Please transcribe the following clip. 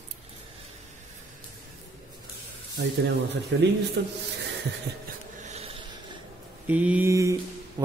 Ahí tenemos a Sergio Livingstone. Y